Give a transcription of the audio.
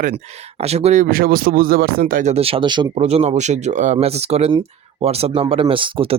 আশা করি বিষয়বস্তু বুঝতে পারছেন। তাই যাদের সাজেশন প্রয়োজন অবশ্যই মেসেজ করেন, হোয়াটসঅ্যাপ নাম্বারে মেসেজ করতে।